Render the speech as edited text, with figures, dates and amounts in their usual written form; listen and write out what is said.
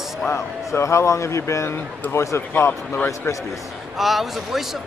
Wow. So how long have you been the voice of Pop from the Rice Krispies? I was the voice of